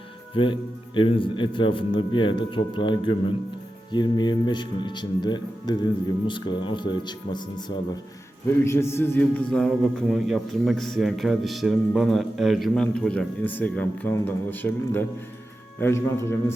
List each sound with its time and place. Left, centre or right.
0.9 s a man's voice: left
8.6 s a man's voice: centre